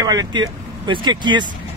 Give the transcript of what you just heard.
Valentina, es que aquí es.